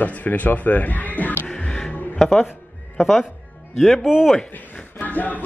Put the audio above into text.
Tough to finish off there. High five? High five? Yeah, boy!